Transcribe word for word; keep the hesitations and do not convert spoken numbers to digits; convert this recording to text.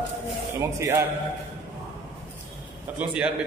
Dalawang C R. Tatlong C R.